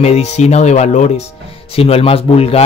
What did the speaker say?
Medicina o de valores, sino el más vulgar.